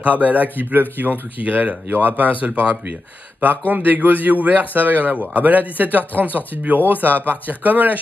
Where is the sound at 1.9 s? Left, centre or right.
Right.